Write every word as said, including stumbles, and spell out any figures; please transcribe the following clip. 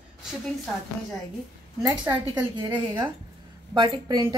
Shipping साथ में जाएगी। नेक्स्ट आर्टिकल ये रहेगा, बाटिक प्रिंट।